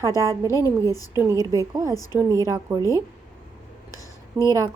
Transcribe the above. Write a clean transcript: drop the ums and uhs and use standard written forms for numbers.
ಅದಾದಮೇಲೆ ನಿಮ್ಗೆ ಎಷ್ಟು ನೀರು ಬೇಕೋ ಅಷ್ಟು ನೀರು ಹಾಕ್ಕೊಳ್ಳಿ. ನೀರು.